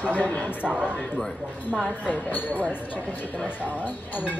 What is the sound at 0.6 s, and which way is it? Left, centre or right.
Speech, right.